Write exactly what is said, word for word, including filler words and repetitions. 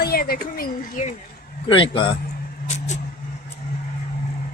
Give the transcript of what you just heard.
Oh yeah, they're coming here now. 그러니까.